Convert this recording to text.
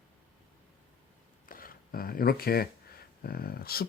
이렇게.